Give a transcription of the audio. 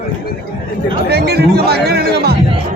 எங்க நின்னுங்கம்மா, எங்க நின்னுங்கம்மா.